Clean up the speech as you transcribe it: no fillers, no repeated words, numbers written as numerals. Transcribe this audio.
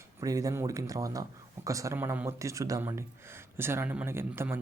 ఇప్పుడు ఈ విధంగా ఉడికిన తర్వాత ఒక్కసారి మనం మూత తీసి చూద్దామండి. చూసారా అండి, మనకి ఎంత మంచి.